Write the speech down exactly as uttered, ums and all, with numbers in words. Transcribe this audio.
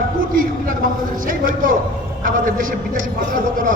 কোটি কোটি টাকা বাংলাদেশ সেই হয়তো আমাদের দেশে বিদেশি পাচার হতো না।